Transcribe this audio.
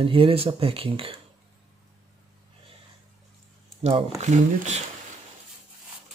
And here is a packing. Now clean it.